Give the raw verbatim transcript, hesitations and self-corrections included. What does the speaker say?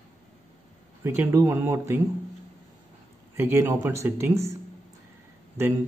We can do one more thing. Again open settings, then